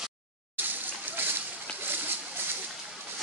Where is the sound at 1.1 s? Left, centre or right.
Right.